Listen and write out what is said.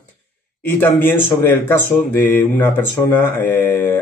Y también sobre el caso de una persona.